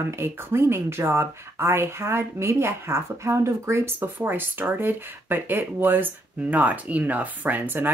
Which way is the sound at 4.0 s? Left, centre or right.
Right.